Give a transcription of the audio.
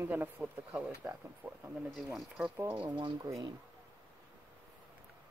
I'm going to flip the colors back and forth. I'm going to do one purple and one green.